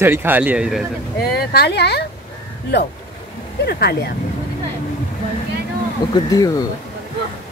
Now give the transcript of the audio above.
पछाडि खाली आइरहेछ। ए खाली आयो? ल किन खाली आएको? दियो।